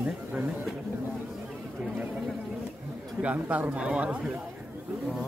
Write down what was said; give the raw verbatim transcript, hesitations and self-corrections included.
Gantar mawar.